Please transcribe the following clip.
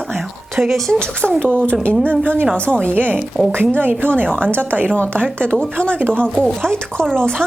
되게 신축성도 좀 있는 편이라서 이게 굉장히 편해요. 앉았다 일어났다 할 때도 편하기도 하고 화이트 컬러.